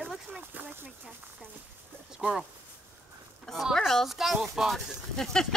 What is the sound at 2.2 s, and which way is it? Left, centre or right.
Speech, centre.